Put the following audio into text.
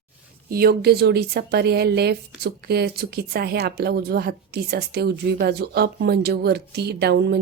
योग्य जोडीचा पर्याय लेफ्ट चुकीचा आहे. आपला उजवा हात तीच असते उजवी बाजू. अप म्हणजे वरती, डाऊन म्हणजे.